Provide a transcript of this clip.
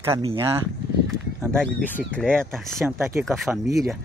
Caminhar, andar de bicicleta, sentar aqui com a família.